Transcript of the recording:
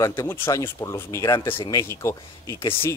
Durante muchos años por los migrantes en México y que sigue.